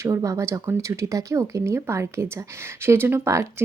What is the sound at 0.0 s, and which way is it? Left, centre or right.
Speech, right.